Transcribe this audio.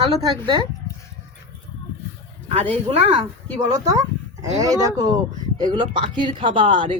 ভালো থাকবে। আর এইগুলা কি বলতো, এই দেখো, এগুলো পাখির খাবার।